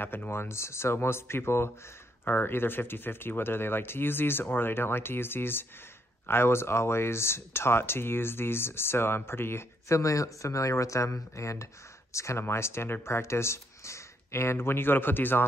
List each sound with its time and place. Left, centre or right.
0.0 s speech: left
9.9 s speech: left